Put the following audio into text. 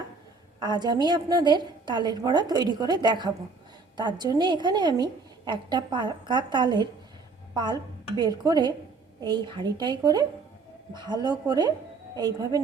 আজ আমি আপনাদের তালের বড়া তৈরি করে দেখাবো। তার জন্য এখানে আমি একটা পাকা তালের পাল্প বের করে এই হাঁড়িটাই করে ভালো করে এইভাবে।